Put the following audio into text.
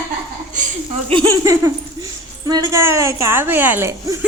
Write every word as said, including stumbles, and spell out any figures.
Okay, మెడకాయ cab వేయాలి.